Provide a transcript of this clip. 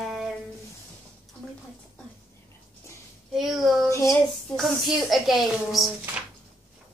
How many points? Oh, 0. Who loves Here's the computer games?